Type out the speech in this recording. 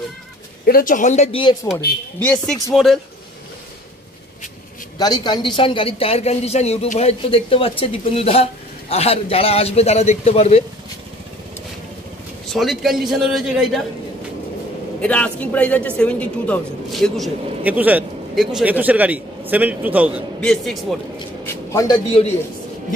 এটা হচ্ছে Honda dx model, BS6 model. গাড়ির কন্ডিশন, গাড়ির টায়ার কন্ডিশন ইউটিউব ভাই তো দেখতে পাচ্ছে দীপেন্দু দা, আর যারা আসবে তারা দেখতে পারবে। সলিড কন্ডিশনে রয়েছে গাড়িটা। এটা আস্কিং প্রাইস আছে 72,000, 21-এর। 21-এর? 21-এর। 21-এর গাড়ি, 72,000। BS6 model, Honda Dio dx.